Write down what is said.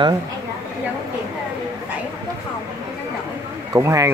Giờ con chuyển tại không có phòng cho nên đổi. Cũng hai.